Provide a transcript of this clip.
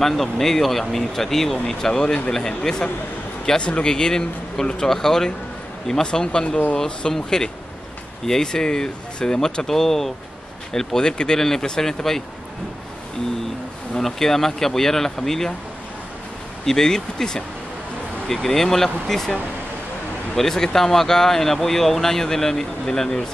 Mandos medios, administrativos, administradores de las empresas que hacen lo que quieren con los trabajadores y más aún cuando son mujeres. Y ahí se demuestra todo el poder que tiene el empresario en este país. Y no nos queda más que apoyar a la familia y pedir justicia, que creemos en la justicia, y por eso que estamos acá en apoyo a un año del aniversario.